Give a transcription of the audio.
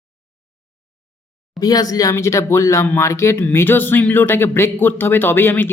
Obviously আমি যেটা বললাম, market major swing লোটাকে break করতে হবে, তবেই আমি।